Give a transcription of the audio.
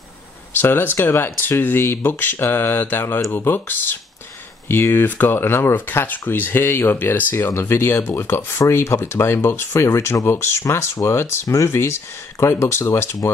So let's go back to the book, downloadable books. You've got a number of categories here. You won't be able to see it on the video, but we've got free public domain books, free original books, Smashwords, movies, great books of the Western world.